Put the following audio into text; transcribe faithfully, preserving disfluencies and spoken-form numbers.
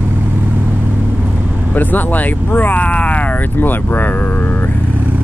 But it's not like, brrr, it's more like brrr.